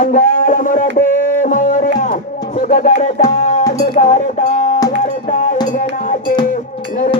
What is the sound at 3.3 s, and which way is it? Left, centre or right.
Music, left.